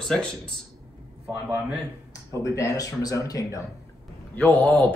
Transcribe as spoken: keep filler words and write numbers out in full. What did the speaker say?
Sections. Fine by me. He'll be banished from his own kingdom. You'll all